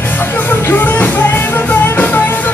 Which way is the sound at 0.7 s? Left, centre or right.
Left.